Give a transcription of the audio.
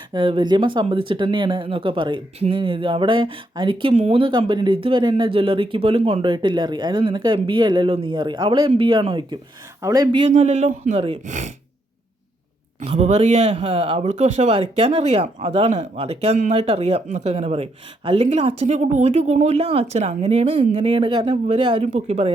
വല്യമ്മ സമ്മതിച്ചിട്ട് തന്നെയാണ് എന്നൊക്കെ പറയും. അവിടെ എനിക്ക് 3 കമ്പനിയുണ്ട്, ഇതുവരെ എന്നെ ജ്വല്ലറിക്ക് പോലും കൊണ്ടുപോയിട്ടില്ല അറിയും. അതിന് നിനക്ക് MBA അല്ലല്ലോ നീ അറിയും. അവളെ MBA ആണോ ചോദിക്കും. അവളെ MBA ഒന്നും അല്ലല്ലോ എന്നറിയും. അപ്പോൾ പറയുക, അവൾക്ക് പക്ഷെ വരയ്ക്കാനറിയാം, അതാണ് വരയ്ക്കാൻ നന്നായിട്ടറിയാം എന്നൊക്കെ അങ്ങനെ പറയും. അല്ലെങ്കിൽ അച്ഛനെ കൊണ്ട് ഒരു ഗുണമില്ല, അച്ഛൻ അങ്ങനെയാണ് ഇങ്ങനെയാണ്, കാരണം ഇവരെ ആരും പൊക്കി പറയാം.